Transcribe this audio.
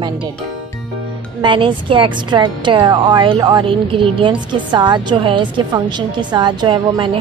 है। मैंने इसके एक्सट्रैक्ट ऑयल और इंग्रेडिएंट्स के साथ जो है इसके फंक्शन के साथ जो है वो मैंने।